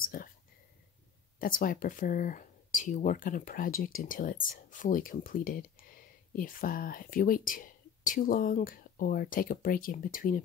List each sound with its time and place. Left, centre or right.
0.0 s whispering: left
1.4 s speech: left